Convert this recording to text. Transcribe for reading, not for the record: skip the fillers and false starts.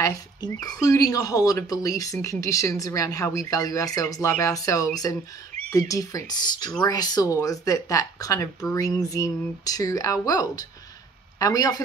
Including a whole lot of beliefs and conditions around how we value ourselves, love ourselves, and the different stressors that that kind of brings into our world. And we often